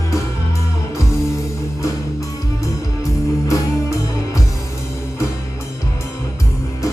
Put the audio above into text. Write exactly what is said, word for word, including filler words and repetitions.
(no speech)